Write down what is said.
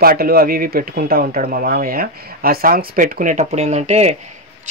పాటలు అవి ఇవి పెట్టుకుంటూ ఉంటాడు మా మామయ్య. ఆ సాంగ్స్ పెట్టుకునేటప్పుడు ఏంటంటే.